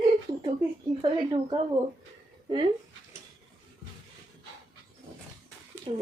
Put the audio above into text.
তোকে কিভাবে ঢোকাবো? হ্যাঁ।